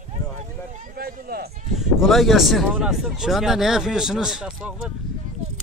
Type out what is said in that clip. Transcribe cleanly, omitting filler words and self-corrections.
Kolay gelsin. Şu anda ne yapıyorsunuz?